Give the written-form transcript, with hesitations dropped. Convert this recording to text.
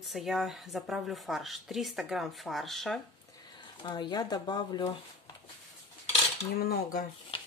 Я заправлю фарш. 300 грамм фарша. Я добавлю немного.